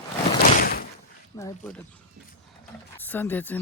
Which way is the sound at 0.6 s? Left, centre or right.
Left.